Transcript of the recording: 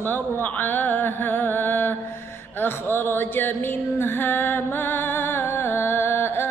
ومرعاها أخرج منها ماءها.